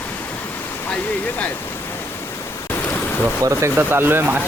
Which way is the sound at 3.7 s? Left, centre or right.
Right.